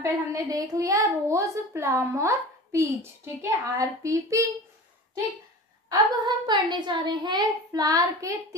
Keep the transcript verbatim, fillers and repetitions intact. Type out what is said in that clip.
हमने देख लिया रोज, प्लम और पीच, ठीक है, R P P, ठीक। अब हम पढ़ने जा रहे हैं फ्लावर के।